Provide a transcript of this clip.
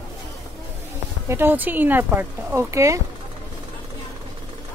এটা হচ্ছে ইনার পার্টটা। ওকে।